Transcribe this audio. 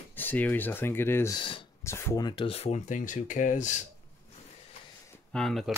series, I think it is. It's a phone, it does phone things, who cares? And I got